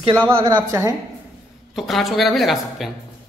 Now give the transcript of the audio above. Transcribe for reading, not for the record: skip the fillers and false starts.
इसके अलावा अगर आप चाहें तो कांच वगैरह भी लगा सकते हैं।